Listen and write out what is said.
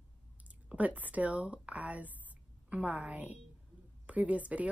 But still, as my previous video